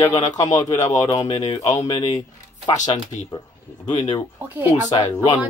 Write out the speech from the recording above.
You're gonna come out with about how many fashion people doing the poolside runway.